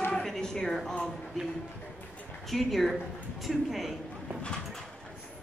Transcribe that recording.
The finish here of the junior 2K.